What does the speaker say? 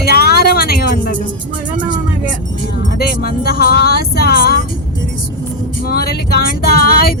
ಯಾರ ಮನೆಗೆ ಬಂದದ್ದು? ಮಗನ ಮನೆಗೆ. ಅದೇ ಮಂದಹಾಸ ಮೋರಲ್ಲಿ ಕಾಣ್ತಾ.